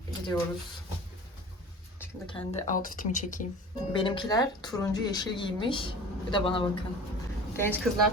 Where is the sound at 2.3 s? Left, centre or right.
Centre.